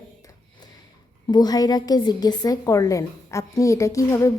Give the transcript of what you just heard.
বুহায়রাকে জিজ্ঞেস করলেন, আপনি এটা কীভাবে